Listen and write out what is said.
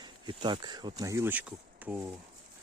І так, от на гілочку по.